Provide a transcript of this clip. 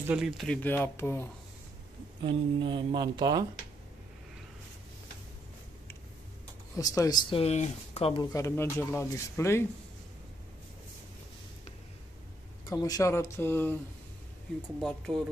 De litri de apă în manta. Ăsta este cablul care merge la display. Cam așa arată incubatorul.